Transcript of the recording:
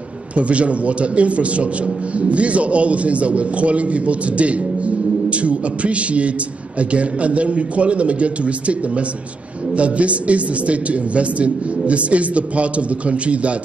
Provision of water infrastructure. These are all the things that we're calling people today to appreciate again, and then we're calling them again to restate the message that this is the state to invest in, this is the part of the country that